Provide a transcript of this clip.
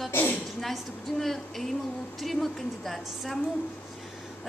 2013 година е имало трима кандидати. Само.